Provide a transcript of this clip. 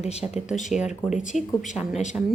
সাথে তো শেয়ার করেছি খুব সামনাসামনি।